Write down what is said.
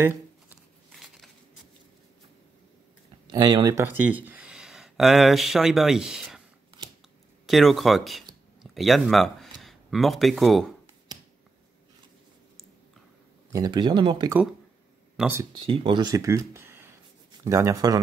Allez, on est parti. Charibari, Kelocroc, Yanma, Morpeko. Il y en a plusieurs de Morpeko? Non, c'est si, oh, je sais plus. La dernière fois, j'en